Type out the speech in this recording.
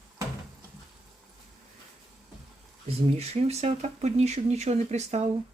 Змішуємо все отак по дні, щоб нічого не пристало.